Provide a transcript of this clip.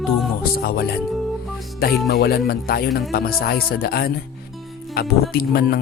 Tungo sa kawalan. Dahil mawalan man tayo ng pamasahe sa daan, abutin man ng